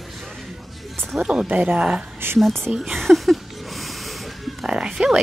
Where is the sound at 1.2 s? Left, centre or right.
Centre.